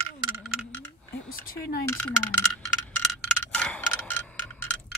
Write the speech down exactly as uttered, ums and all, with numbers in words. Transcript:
It was two ninety-nine.